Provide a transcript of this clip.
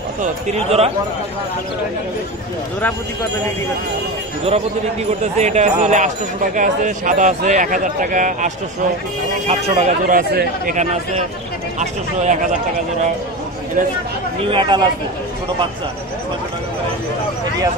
কত? 30 জোড়া। জোড়াপতি কত বিক্রি করছে? জোড়াপতি বিক্রি করতেছে, এটা আছে হলে 800 টাকা আছে, সাদা আছে 1000 টাকা, 800, 700 টাকা জোড়া আছে। এখানে আছে 800, 1000 টাকা জোড়া। এটা নিউ অ্যাডাল আছে, ছোট বাচ্চা, 600 টাকা করে। এটি আছে।